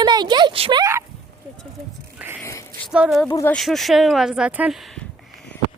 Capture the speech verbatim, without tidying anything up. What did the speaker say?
Geçme. Geçeceğiz. Sonra burada şu şey var zaten.